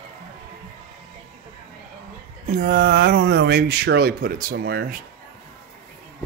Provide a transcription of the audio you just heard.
I don't know. Maybe Shirley put it somewhere.